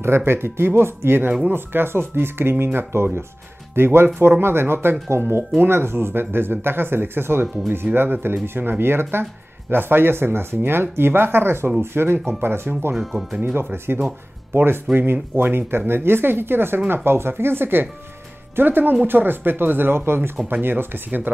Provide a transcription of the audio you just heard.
Repetitivos y en algunos casos discriminatorios. De igual forma, denotan como una de sus desventajas el exceso de publicidad de televisión abierta, las fallas en la señal y baja resolución en comparación con el contenido ofrecido por streaming o en internet. Y es que aquí quiero hacer una pausa. Fíjense que yo le tengo mucho respeto desde luego a todos mis compañeros que siguen trabajando.